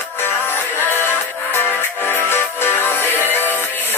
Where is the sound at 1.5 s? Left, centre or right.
Left.